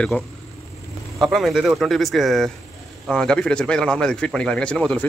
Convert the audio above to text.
இருக்கும். அப்புறம் இந்த இது ஒரு 20 ருபீஸ்க்கு கபி ஃபீட் வச்சிருப்பேன். இதெல்லாம் நார்மலாக இதுக்கு ஃபீட் பண்ணிக்கலாம். சின்ன மொத்தத்தில்.